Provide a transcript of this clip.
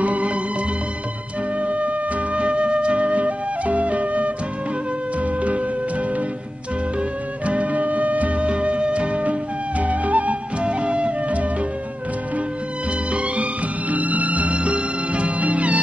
(no speech)